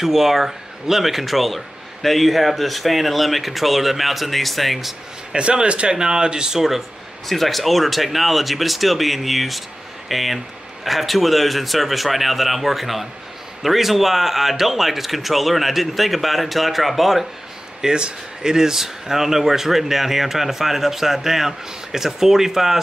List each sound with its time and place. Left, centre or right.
0.0 s speech: centre
5.3 s speech: right
7.2 s speech: centre
17.8 s speech: centre